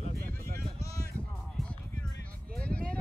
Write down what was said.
Get in the middle.